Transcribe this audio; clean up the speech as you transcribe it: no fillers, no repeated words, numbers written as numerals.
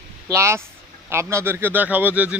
Plus আপনাদেরকে দেখাবো যে।